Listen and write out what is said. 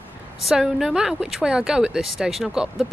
So no matter which way I go at this station, I've got the